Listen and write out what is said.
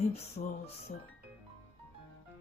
Соусом.